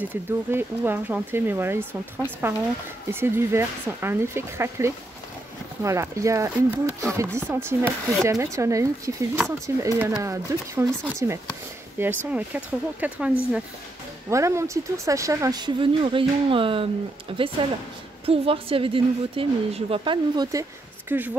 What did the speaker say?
Ils étaient dorés ou argentés, mais voilà, ils sont transparents et c'est du verre, c'est un effet craquelé. Voilà, il y a une boule qui fait 10 cm de diamètre, il y en a une qui fait 8 cm, et il y en a deux qui font 8 cm. Et elles sont à 4,99 €. Voilà, mon petit tour s'achève. Je suis venue au rayon vaisselle pour voir s'il y avait des nouveautés, mais je vois pas de nouveautés. Ce que je vois,